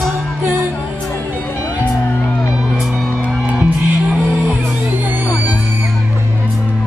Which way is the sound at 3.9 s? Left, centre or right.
Right.